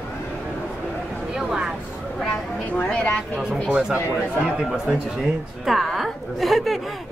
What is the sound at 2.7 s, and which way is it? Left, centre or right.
Speech, left.